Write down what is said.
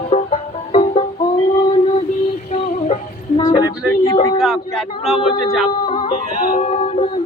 ছেলেপিলের কি pick up, ক্যাটগুলো বলছে যাবো।